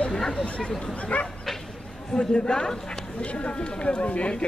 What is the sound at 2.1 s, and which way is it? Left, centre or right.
Speech, left.